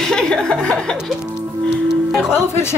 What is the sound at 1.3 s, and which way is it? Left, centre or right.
Music, centre.